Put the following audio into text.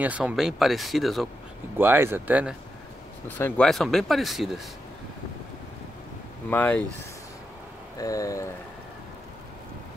São bem parecidas, ou iguais até, né? Se não são iguais, são bem parecidas. Mas.